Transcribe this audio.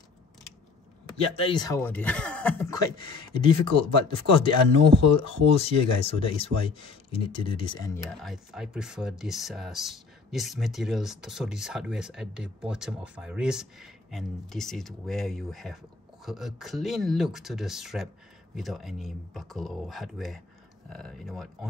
Yeah, that is how I did. Quite difficult, but of course there are no holes here, guys, so that is why you need to do this. And yeah, I prefer this materials, so this hardware at the bottom of my wrist, and this is where you have a clean look to the strap without any buckle or hardware, you know what, on.